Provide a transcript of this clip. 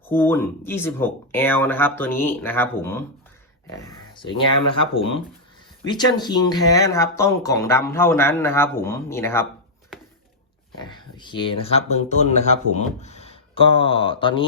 คูณ 26 L นะครับตัวนี้นะครับผม สวยงามนะครับผม Vision King แท้นะครับ ต้องกล่องดำเท่านั้นนะครับผมนี่นะครับ โอเคนะครับเบื้องต้นนะครับผม ก็ตอนนี้